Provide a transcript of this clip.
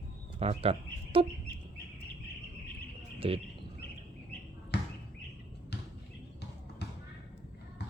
ปากัดตุ๊บ ติด